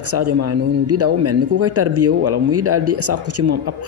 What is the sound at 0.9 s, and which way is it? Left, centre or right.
A man's voice, right.